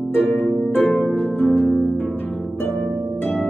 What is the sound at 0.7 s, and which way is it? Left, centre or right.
Harp, left.